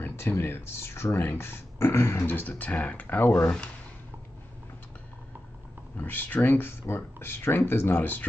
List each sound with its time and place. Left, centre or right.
0.0 s speech: left; by 3.7 s centre
5.9 s speech: left